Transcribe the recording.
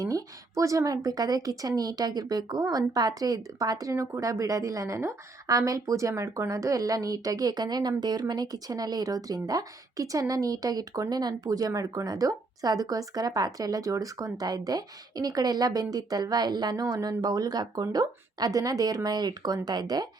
ಪೂಜೆ ಮಾಡಬೇಕಾದ್ರೆ ಕಿಚನ್ ನೀಟಾಗಿರಬೇಕು. ಒಂದು ಪಾತ್ರೆನೂ ಕೂಡ ಬಿಡೋದಿಲ್ಲ ನಾನು. ಆಮೇಲೆ ಪೂಜೆ ಮಾಡ್ಕೊಳೋದು ಎಲ್ಲ ನೀಟಾಗಿ, ಯಾಕಂದರೆ ನಮ್ಮ ದೇವ್ರ ಮನೆ ಕಿಚನಲ್ಲೇ ಇರೋದ್ರಿಂದ ಕಿಚನ್ನ ನೀಟಾಗಿ ಇಟ್ಕೊಂಡೆ ನಾನು ಪೂಜೆ ಮಾಡ್ಕೊಳೋದು. ಸೊ ಅದಕ್ಕೋಸ್ಕರ ಪಾತ್ರೆ ಎಲ್ಲ ಜೋಡಿಸ್ಕೊತಾ ಇದ್ದೆ. ಇನ್ನು ಈ ಕಡೆ ಎಲ್ಲ ಬೆಂದಿತ್ತಲ್ವ, ಎಲ್ಲನೂ ಒಂದೊಂದು ಬೌಲ್ಗೆ ಹಾಕ್ಕೊಂಡು ಅದನ್ನು ದೇವ್ರ ಮನೇಲಿ ಇಟ್ಕೊತಾ ಇದ್ದೆ.